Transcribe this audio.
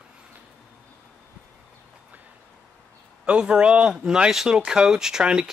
Overall, nice little coach, trying to